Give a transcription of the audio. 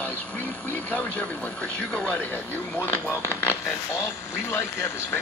We encourage everyone, Chris. You go right ahead. You're more than welcome. And we like to have as many.